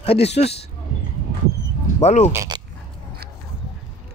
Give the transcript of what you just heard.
Hadi sus. Balu.